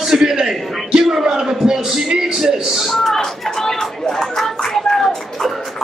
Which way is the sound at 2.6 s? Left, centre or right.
Centre.